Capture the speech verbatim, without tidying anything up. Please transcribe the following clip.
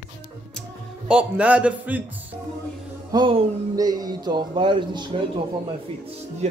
Op naar de fiets. Oh nee toch, waar is die sleutel van mijn fiets? Die